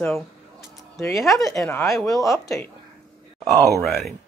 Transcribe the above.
So there you have it, and I will update. Alrighty.